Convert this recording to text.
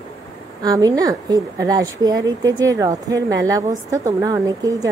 আমি না এই রাসবিহারীতে যে রথের মেলা বসতো, তোমরা অনেকেই